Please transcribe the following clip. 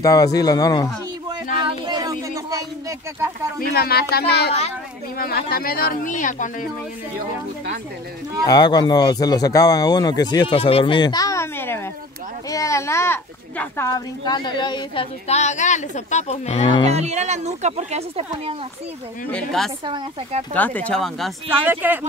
Estaba así la Norma. No, mi mamá hasta me dormía cuando yo me llené. Ah, cuando se lo sacaban a uno, que sí, hasta se dormía. Estaba, mire, ve. Y de la nada ya estaba brincando yo y se asustaba, grande esos papos me daban. Que doliera la nuca porque a veces te ponían así, ¿ves? El gas. Empezaban a sacar gas, te echaban gas. ¿Sabe qué?